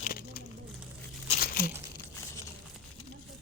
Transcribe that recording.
นี่